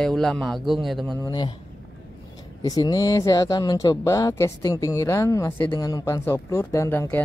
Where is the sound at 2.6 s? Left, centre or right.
Centre.